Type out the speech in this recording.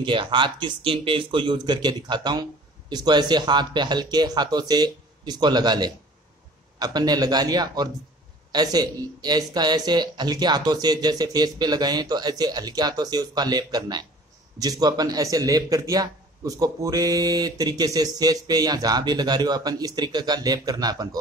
हाथ की स्किन पे इसको यूज करके दिखाता हूँ। इसको ऐसे हाथ पे हल्के हाथों से इसको लगा ले, अपन ने लगा लिया और ऐसे इसका ऐसे हल्के हाथों से जैसे फेस पे लगाए हैं तो ऐसे हल्के हाथों से उसका लेप करना है। जिसको अपन ऐसे लेप कर दिया उसको पूरे तरीके से फेस पे या जहाँ भी लगा रहे हो अपन इस तरीके का लेप करना है अपन को।